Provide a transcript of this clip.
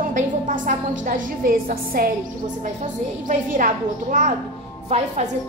Também vou passar a quantidade de vezes, a série que você vai fazer e vai virar do outro lado, vai fazer.